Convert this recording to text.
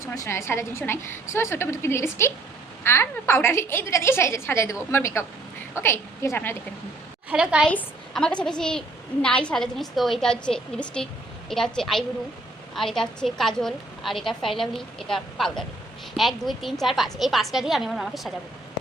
কোনো সাজা জিনিসও নাই। সো ছোটো মতো লিপস্টিক আর পাউডার, এই দুটো দিয়ে সাজাই দেবো আমার মেকআপ। ওকে, ঠিক আছে, আপনারা দেখতে থাকুন। হ্যালো গাইস, আমার কাছে বেশি নাই সাজা জিনিস। তো এটা হচ্ছে লিপস্টিক, এটা হচ্ছে আইব্রু, আর এটা হচ্ছে কাজল, আর এটা ফেয়ার লাভলি, এটা পাউডার। 1 2 3 4 5, এই পাঁচটা দিয়ে আমি আমার মামাকে সাজাবো।